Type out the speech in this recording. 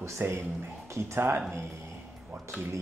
Hussein Kita ni wakili.